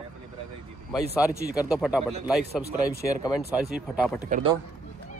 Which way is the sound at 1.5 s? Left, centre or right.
Centre.